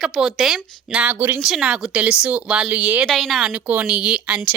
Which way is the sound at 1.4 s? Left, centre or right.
Centre.